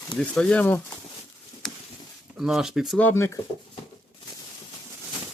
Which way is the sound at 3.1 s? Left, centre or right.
Left.